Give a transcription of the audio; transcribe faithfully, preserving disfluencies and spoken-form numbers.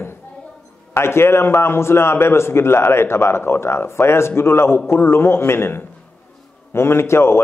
A kelen ba musulma bebe sujud la ala tabaraka wa taala. Fayasjudu lahu kullu mu'minin, mu'min kewo.